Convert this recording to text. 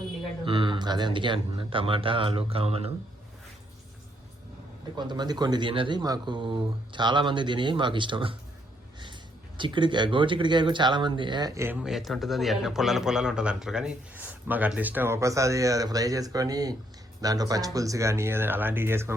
అదే అందుకే అంటున్నా, టమాటా ఆలు కామను. అంటే కొంతమంది కొన్ని తినది, మాకు చాలామంది తిని మాకు ఇష్టం. చిక్కుడుకాయ, గోరుచిక్కుడుకాయ కూడా చాలామంది ఏం ఎట్లా ఉంటుంది అది, ఎట్లా పుల్లలు పుల్లలు ఉంటుంది అంటారు, కానీ మాకు అట్లా ఇష్టం. ఒక్కోసారి అది ఫ్రై చేసుకొని దాంట్లో పచ్చి పులుసు కానీ అలాంటివి చేసుకొని.